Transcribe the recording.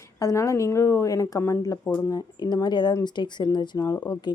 அதனால் நீங்களும் எனக்கு கமெண்ட்டில் போடுங்க, இந்த மாதிரி ஏதாவது மிஸ்டேக்ஸ் இருந்துச்சுனாலும். ஓகே.